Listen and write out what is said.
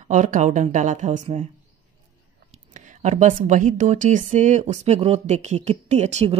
और काउडंग डाला था उसमें। और बस वही दो चीज़ से उसमें ग्रोथ देखिए कितनी अच्छी ग्रोथ।